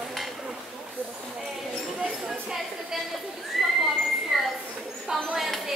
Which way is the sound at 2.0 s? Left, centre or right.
Centre.